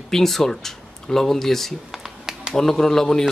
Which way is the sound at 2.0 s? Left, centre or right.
Centre.